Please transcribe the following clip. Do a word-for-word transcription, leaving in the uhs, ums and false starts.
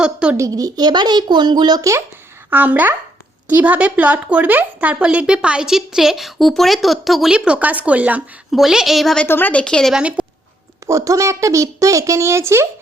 সত্তর ডিগ্রি। এবার এই কোণগুলোকে আমরা কিভাবে প্লট করবে, তারপর লিখবে পাইচিত্রে উপরে তথ্যগুলি প্রকাশ করলাম বলে এইভাবে তোমরা দেখিয়ে দেবে। আমি প্রথমে একটা বৃত্ত এঁকে নিয়েছি।